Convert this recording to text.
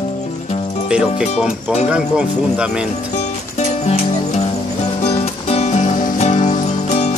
Pero que compongan con fundamento.